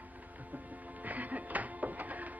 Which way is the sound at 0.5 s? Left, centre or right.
Right.